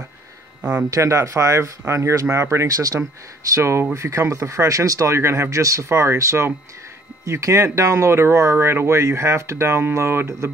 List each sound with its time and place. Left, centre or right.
0.6 s a man's voice: centre
0.8 s speech: right
3.5 s speech: right